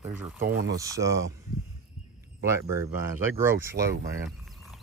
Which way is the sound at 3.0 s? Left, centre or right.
Centre.